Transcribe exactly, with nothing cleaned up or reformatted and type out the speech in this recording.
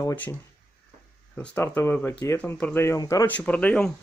Очень. Стартовый пакет он продаем. Короче, продаем.